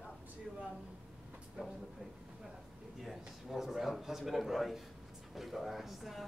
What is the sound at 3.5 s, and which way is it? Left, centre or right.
A man's voice, centre.